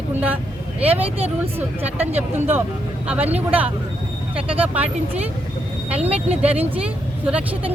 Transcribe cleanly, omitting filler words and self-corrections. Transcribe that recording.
కాకుండా ఏవైతే రూల్స్ చట్టం చెప్తుందో అవన్నీ కూడా చక్కగా పాటించి హెల్మెట్ని ధరించి సురక్షితంగా.